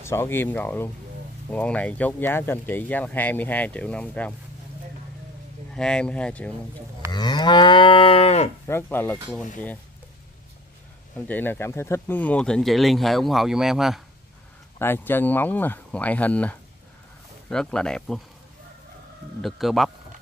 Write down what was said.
Sổ ghim rồi luôn. Con này chốt giá cho anh chị giá là 22 triệu 500. 22 triệu 500. Rất là lực luôn anh chị. Anh chị nào cảm thấy thích muốn mua thì anh chị liên hệ ủng hộ giùm em ha. Đây chân móng nè, ngoại hình nè, rất là đẹp luôn. Được cơ bắp.